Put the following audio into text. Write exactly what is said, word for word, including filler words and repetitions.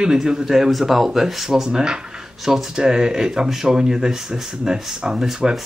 Really, the other day was about this, wasn't it? So today it, I'm showing you this, this and this, and this website.